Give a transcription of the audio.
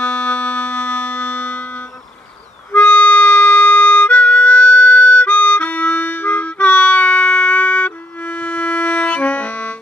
(no speech)